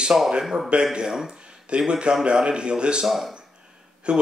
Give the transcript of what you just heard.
Sought him or begged him that he would come down and heal his son, who